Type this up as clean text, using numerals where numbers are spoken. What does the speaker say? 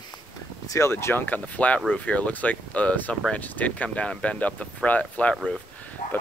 See all the junk on the flat roof here. It looks like some branches did come down and bend up the flat roof. But